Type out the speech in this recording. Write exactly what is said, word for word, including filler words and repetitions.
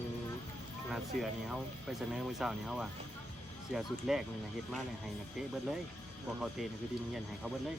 ขนาดเสื้อนี่เฮาไปเสนอมื้อเช้านี่เฮาว่า เสื้อสุดแรกนี่นะเฮ็ดมาเนี่ยให้นักเตะเบิดเลยพวกเขาเตะนี่คือทีมเงียนให้เขาเบิดเลย